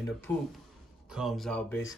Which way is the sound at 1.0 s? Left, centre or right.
Centre.